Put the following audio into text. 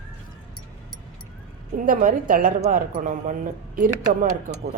இந்த மாதிரி தளர்வாக இருக்கணும், மண் இறுக்கமாக இருக்கக்கூடாது.